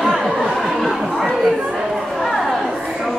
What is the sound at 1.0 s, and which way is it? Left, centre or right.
Chatter, centre.